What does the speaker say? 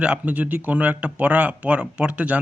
আপনি যদি কোনো একটা পড়া পড়তে যান।